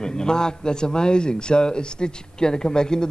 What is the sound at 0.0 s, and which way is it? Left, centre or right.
A man's voice, left.